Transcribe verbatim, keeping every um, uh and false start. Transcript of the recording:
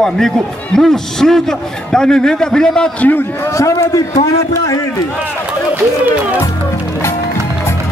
Amigo Mussunda da Neném da Vila Matilde. Salva de palmas pra ele.